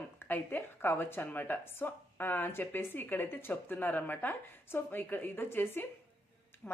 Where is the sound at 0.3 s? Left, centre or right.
Left.